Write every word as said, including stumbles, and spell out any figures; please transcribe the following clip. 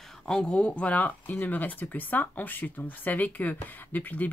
En gros, voilà, il ne me reste que ça en chute. Donc vous savez que depuis le début